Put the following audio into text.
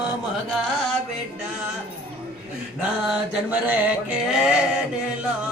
మగ బిడ్డ నా జన్మరేఖే.